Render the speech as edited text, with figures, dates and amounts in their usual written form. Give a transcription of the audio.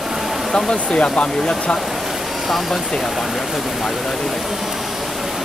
3分48秒17，3分48秒17，用埋佢啦啲力。